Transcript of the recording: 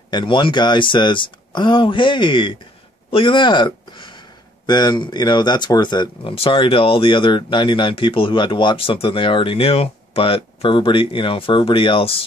and one guy says, "Oh, hey, look at that," then, you know, that's worth it. I'm sorry to all the other 99 people who had to watch something they already knew, but for everybody, you know, for everybody else,